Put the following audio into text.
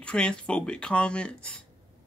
Transphobic comments.